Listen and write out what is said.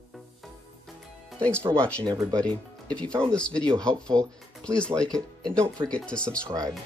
Thanks for watching, everybody. If you found this video helpful, please like it and don't forget to subscribe.